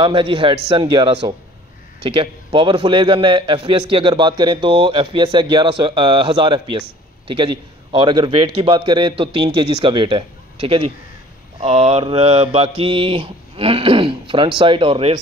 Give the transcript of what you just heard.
नाम है जी हेडसन 1100, ठीक है। Powerful air gun है। FPS की अगर बात करें तो FPS है 1100 1000 FPS, ठीक है जी। और अगर वेट की बात करें तो 3 kg इसका वेट है, ठीक है जी। और बाकी फ्रंट साइड और रेयर।